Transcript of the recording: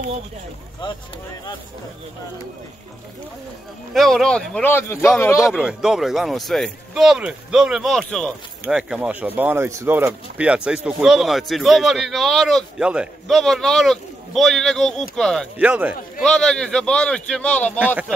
Evo radimo, radimo. Glavno dobro je, glavno sve. Dobro je, mašala. Neka mašala, Banović su dobra pijaca, isto koji kod nas Ciljuga. Dobar i narod. Jel de? Dobar narod, bolji nego u Kladanju. Jel de? Kladanje za Banović je mala masa.